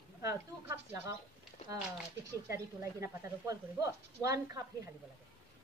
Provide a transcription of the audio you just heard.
2 cups laga dikchi ekta te tulai kena pata toh boil kuribo, 1 cup he halibo lage.